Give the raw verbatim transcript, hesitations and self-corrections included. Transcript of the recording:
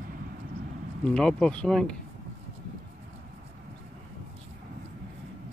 Knob or something.